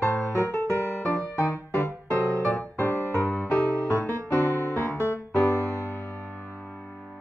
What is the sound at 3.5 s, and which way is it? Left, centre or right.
Music, left.